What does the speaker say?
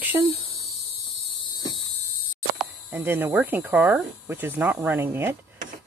And then the working car, which is not running yet.